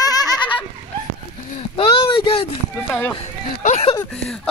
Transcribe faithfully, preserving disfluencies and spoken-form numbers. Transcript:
Oh my God! Doon tayo.